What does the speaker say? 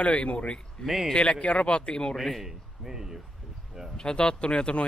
Pölyimuri. Niin. Sielläkin on robottiimuri. Niin justiin. Joo. Se on tottunut jo tuonut.